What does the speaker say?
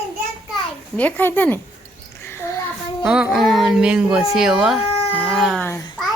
દેખાય તને? હા, મેંગો છે હો. હા.